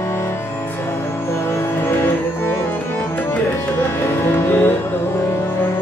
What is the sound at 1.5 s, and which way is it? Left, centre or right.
Music, left.